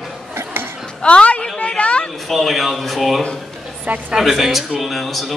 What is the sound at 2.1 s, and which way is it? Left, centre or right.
A man's voice, centre.